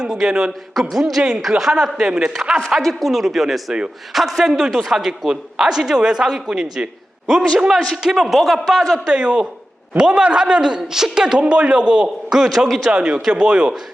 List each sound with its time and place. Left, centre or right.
0.0 s a man's voice: centre
0.7 s a man's voice: centre
2.3 s a man's voice: centre
9.0 s a man's voice: right; by 12.9 s centre
12.9 s speech: right